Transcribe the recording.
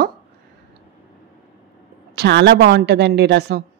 చాలా బాగుంటుందండి రసం.